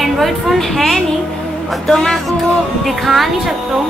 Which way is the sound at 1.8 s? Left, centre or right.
Centre.